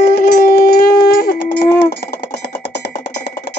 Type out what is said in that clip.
(no speech)